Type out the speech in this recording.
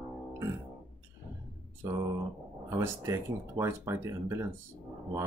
So I was taken twice by the ambulance.